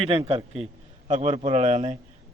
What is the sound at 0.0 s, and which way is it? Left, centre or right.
A man's voice, right.